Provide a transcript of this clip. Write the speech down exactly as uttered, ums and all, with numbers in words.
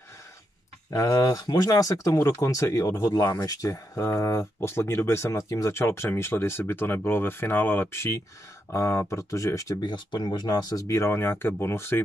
Eh, možná se k tomu dokonce i odhodlám ještě. Eh, v poslední době jsem nad tím začal přemýšlet, jestli by to nebylo ve finále lepší, a protože ještě bych aspoň možná se sbíral nějaké bonusy.